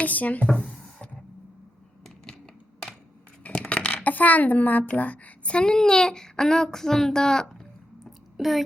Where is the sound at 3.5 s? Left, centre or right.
Centre.